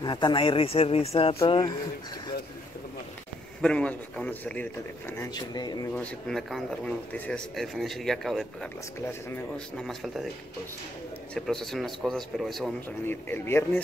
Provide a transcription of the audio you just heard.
Están ahí risa y risa toda. Bueno, amigos, pues acabamos de salir de Financial Aid, amigos, y pues me acaban de dar buenas noticias. El Financial ya acaba de pagar las clases, amigos. No más falta de que pues se procesen unas cosas, pero eso vamos a venir el viernes.